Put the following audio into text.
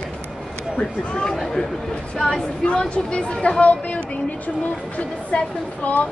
Guys, if you want to visit the whole building, you need to move to the second floor.